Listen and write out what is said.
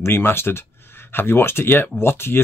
Remastered. Have you watched it yet? What do you